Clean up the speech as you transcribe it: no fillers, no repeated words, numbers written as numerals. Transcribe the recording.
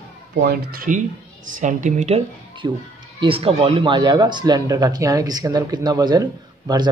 0.3 centimetre cube. ये इसका volume आ जाएगा सिलेंडर का कि यहाँ किसके अंदर कितना वजन भर सकते।